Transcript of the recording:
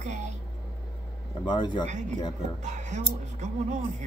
Okay. Yeah, Barney's got cat hair. Peggy, What the hell is going on here?